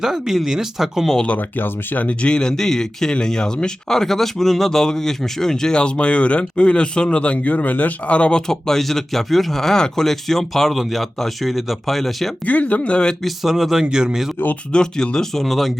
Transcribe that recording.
Da bildiğiniz Tacoma olarak yazmış. Yani C ile değil K ile yazmış. Arkadaş bununla dalga geçmiş. Önce yazmayı öğren. Böyle sonradan görmeler araba toplayıcılık yapıyor. Ha, koleksiyon pardon diye hatta şöyle de paylaşayım. Güldüm. Evet, biz sonradan görmeyiz. 34 yıldır sonradan.